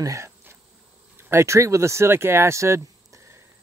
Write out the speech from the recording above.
I treat with acetic acid.